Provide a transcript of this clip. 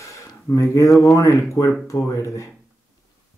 Me quedo con el cuerpo verde.